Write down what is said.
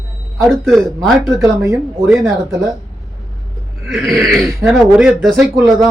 அடுத்து ஞாயிற்றுக்கிழமையும் ஒரே நேரத்தில், ஏன்னா ஒரே திசைக்குள்ளே தான்.